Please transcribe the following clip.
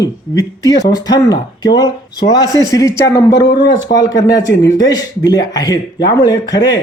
वित्तीय संस्थांना केवळ 1600 सिरीजच्या नंबरवरूनच कॉल करण्याचे निर्देश दिले आहेत. यामुळे खरे.